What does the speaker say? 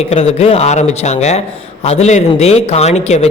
வைக்கிறதுக்கு ஆரம்பித்தாங்க. அதிலிருந்தே காணிக்கை.